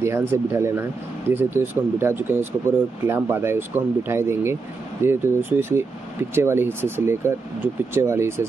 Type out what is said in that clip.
ध्यान से बिठा लेना है। जैसे तो इसको हम बिठा चुके हैं, इसके ऊपर और क्लैंप आता है उसको हम बिठाई देंगे। जैसे तो दोस्तों इसके पीछे वाले हिस्से से लेकर जो पीछे वाले हिस्से।